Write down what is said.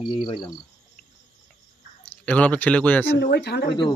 ইয়েই পাইলাম না। এখন আপনার ছেলে কই আছে? ওই তো।